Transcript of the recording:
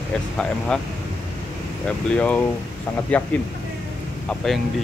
SHMH. Ya, beliau sangat yakin apa yang